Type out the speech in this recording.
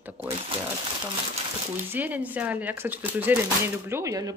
Такое сделать. Потом такую зелень взяли. Я, кстати, эту зелень не люблю. Я люблю.